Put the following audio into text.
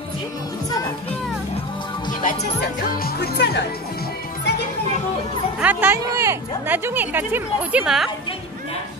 9,000원. 맞췄어도 9,000원. 싸게 팔려고 아, 나중에 같이 오지 마. 안경입니다.